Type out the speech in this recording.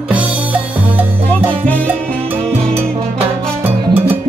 (no speech)